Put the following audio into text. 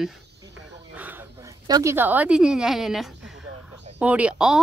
여기가 어디냐 하면은 우리.